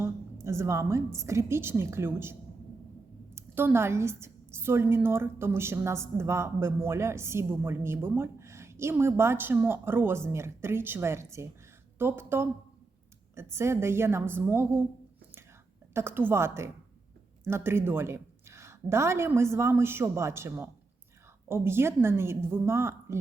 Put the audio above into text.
З вами скрипічний ключ, тональність соль мінор, тому що в нас два бемоля, сі бемоль, мі бемоль, і ми бачимо розмір 3 чверті. Тобто це дає нам змогу тактувати на три долі. Далі ми з вами що бачимо? Об'єднаний двома